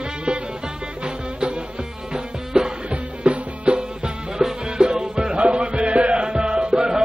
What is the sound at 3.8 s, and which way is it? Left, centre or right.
Music, right.